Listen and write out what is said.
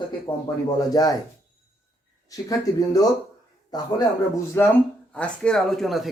Company বলা যায়। শিক্ষার্থীবৃন্দ, তাহলে আমরা বুঝলাম আজকের আলোচনা থেকে।